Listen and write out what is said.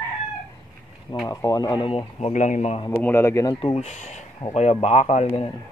Mga kung ano-ano mo, wag lang yung mga, wag mo lalagyan ng tools o kaya bakal, ganun.